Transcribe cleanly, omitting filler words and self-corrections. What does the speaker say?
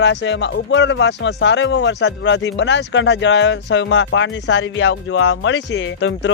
જળાશયોમાં ઉપરવાસમાં સારો એવો વરસાદ પડવાથી બનાસકાંઠા જળાશયોમાં પાણીની સારી એવી આવક જોવા મળી છે. તો મિત્રો.